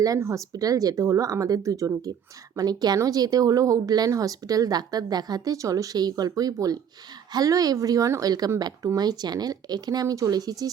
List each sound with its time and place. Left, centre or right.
0.2 s speech: right
0.5 s speech: right
2.6 s speech: right